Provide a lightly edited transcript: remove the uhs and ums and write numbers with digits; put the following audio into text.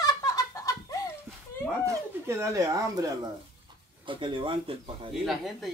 Marta, tiene que darle hambre a la... para que levante el pajarillo. Y la gente.